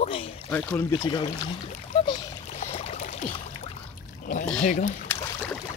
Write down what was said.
Okay. All right, cool. Let me get your goggles. Okay. All right, here you go.